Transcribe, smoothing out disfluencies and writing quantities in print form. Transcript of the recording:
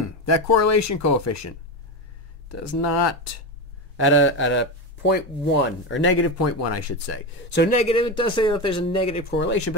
That correlation coefficient does not, at a 0.1, or negative 0.1, I should say. So negative, it does say that there's a negative correlation, but